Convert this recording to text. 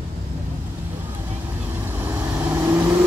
(no speech)